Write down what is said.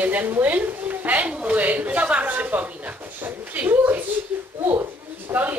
Jeden młyn. Ten młyn, co wam przypomina? Łódź. Łódź. I to